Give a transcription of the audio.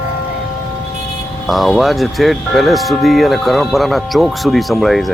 આ અવાજ ઠેઠ પેલેસ સુધી અને કરણપરાના ચોક સુધી સંભળાય છે.